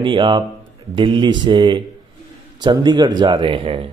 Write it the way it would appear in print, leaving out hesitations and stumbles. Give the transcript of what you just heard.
यानी आप दिल्ली से चंडीगढ़ जा रहे हैं।